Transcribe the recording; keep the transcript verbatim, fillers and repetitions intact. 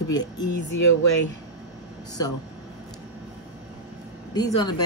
Be an easier way. So these are the